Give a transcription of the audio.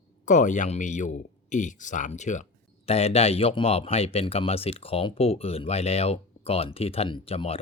ก็ยังมีอยู่อีก3เชือก แต่ได้ยกมอบให้เป็นกรรมสิทธิ์ของผู้อื่นไว้แล้วก่อนที่ท่านจะมร